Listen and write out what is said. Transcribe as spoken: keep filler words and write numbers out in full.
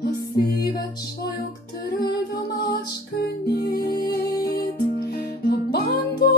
Ha szíved sajog, töröld a más könnyét, ha bántó.